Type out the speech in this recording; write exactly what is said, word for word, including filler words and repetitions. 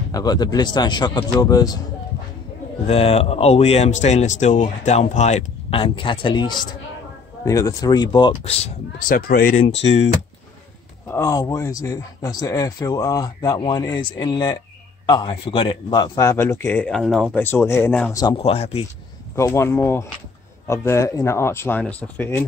I've got the Blistein shock absorbers, the O E M stainless steel downpipe and catalyst. Then you got the three box separated into, oh, what is it? That's the air filter. That one is inlet. Oh, I forgot it, but if I have a look at it, I don't know, but it's all here now, so I'm quite happy. Got one more of the inner arch liners to fit in.